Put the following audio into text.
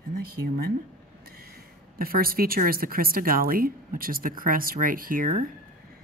And the human. The first feature is the crista galli, which is the crest right here.